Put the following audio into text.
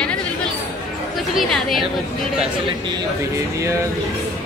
है ना, तो बिल्कुल कुछ भी ना दे। Facility, behaviour.